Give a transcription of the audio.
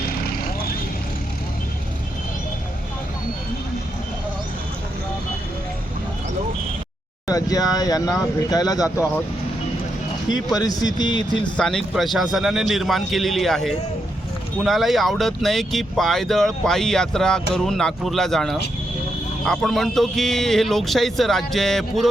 राज्य यांना भेटायला जातो आहोत. ही परिस्थिती येथील स्थानिक प्रशासनाने निर्माण केलेली आहे. कुणालाही आवडत नाही की पायदळ पायी यात्रा करून नागपूरला जाणं. आपण म्हणतो की हे लोकशाहीचं राज्य आहे. पूर्व.